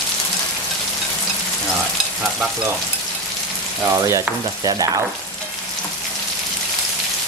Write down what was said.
Rồi, hết bắp luôn. Rồi bây giờ chúng ta sẽ đảo.